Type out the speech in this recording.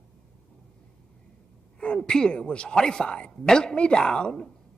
And Peer was horrified. Melt me down?